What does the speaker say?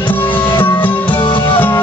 (no speech)